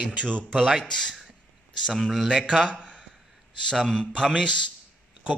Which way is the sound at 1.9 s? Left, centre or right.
Centre.